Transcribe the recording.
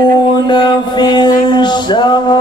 في الشهر.